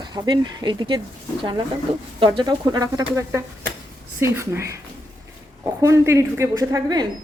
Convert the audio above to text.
খাবেন। এইদিকে জানলাটাও তো, দরজাটাও খোলা রাখাটা খুব একটা সেফ নয়, কখন তিনি ঢুকে বসে থাকবেন।